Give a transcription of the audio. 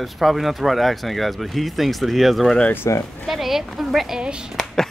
It's probably not the right accent, guys, but he thinks that he has the right accent. That is, I'm British.